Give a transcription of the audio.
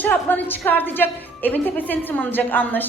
Çoraplarını çıkartacak. Evin tepesine tırmanacak anlaşılan.